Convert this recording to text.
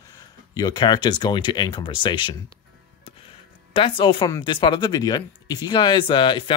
your character is going to end conversation. That's all from this part of the video. If you guys found